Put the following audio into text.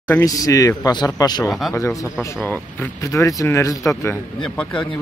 Комиссии по Сарпашеву, по делу Сарпашева. Предварительные результаты. Не, пока не.